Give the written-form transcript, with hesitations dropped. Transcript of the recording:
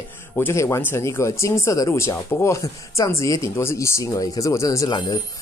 我就可以完成一个金色的陆小。不过这样子也顶多是一星而已。可是我真的是懒得。